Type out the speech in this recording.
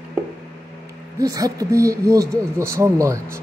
This have to be used in the sunlight.